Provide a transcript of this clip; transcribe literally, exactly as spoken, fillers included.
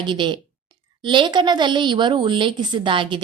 ಲೇಖನದಲ್ಲಿ ಇವರು ಉಲ್ಲೇಖಿಸಿದ್ದಾಗಿದೆ.